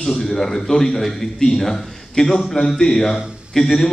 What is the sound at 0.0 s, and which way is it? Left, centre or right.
A man's voice, centre.